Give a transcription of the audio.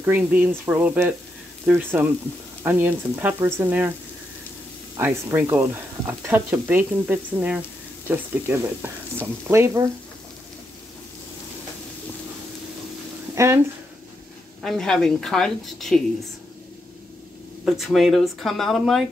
Green beans for a little bit. Threw some onions and peppers in there. I sprinkled a touch of bacon bits in there just to give it some flavor. And I'm having cottage cheese. The tomatoes come out of my